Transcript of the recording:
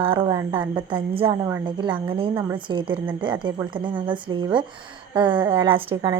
വേണ്ട, 55 വേണ്ടെങ്കിൽ അങ്ങനെയും നമ്മൾ ചെയ്തു തരുന്നുണ്ട്. അതേപോലെ തന്നെ നിങ്ങൾക്ക് സ്ലീവ് എലാസ്റ്റിക് ആണെങ്കിൽ.